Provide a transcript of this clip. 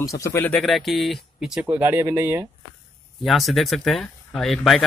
हम सबसे पहले देख रहे हैं कि पीछे कोई गाड़ी अभी नहीं है, यहाँ से देख सकते हैं। हाँ, एक बाइक।